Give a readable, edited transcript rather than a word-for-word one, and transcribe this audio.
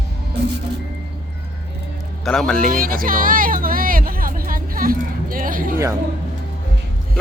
กำลังบรรเลงครับพี่น้อง ใช่ทำไมมาหาพันค่ะ นี่อย่าง